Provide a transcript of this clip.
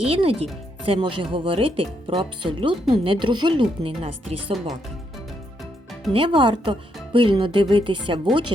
Іноді це може говорити про абсолютно недружелюбний настрій собаки. Не варто пильно дивитися в очі.